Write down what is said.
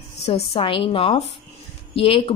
So sine of ஏக்கு.